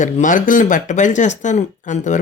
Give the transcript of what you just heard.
దుర్మార్గుల్ని బట్టబయలు చేస్తాను. అంతవరకు.